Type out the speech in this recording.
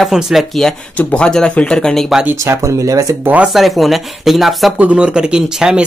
Phone select किया है, जो बहुत ज्यादा फिल्टर करने के बाद ये 6 फोन मिले। वैसे बहुत सारे फोन है, लेकिन आप सबको इग्नोर करके इन 6 में।